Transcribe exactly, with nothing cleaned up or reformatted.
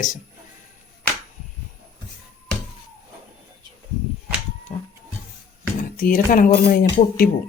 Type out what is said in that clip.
അപ്പോൾ തീരെ കനം കുറഞ്ഞു കഴിഞ്ഞാൽ പൊട്ടി പോവും.